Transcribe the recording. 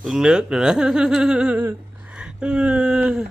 Uống nước rồi đó.